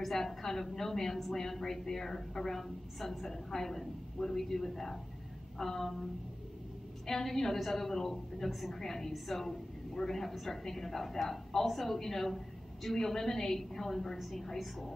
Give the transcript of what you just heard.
There's that kind of no man's land right there around Sunset and Highland. What do we do with that? And, you know, there's other little nooks and crannies, so we're gonna have to start thinking about that. Also, you know, do we eliminate Helen Bernstein High School?